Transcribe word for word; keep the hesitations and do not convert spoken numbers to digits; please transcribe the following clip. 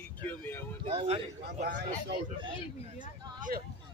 Kill me. I want Always run behind your shoulder.